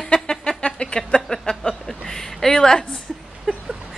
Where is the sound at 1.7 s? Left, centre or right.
Centre.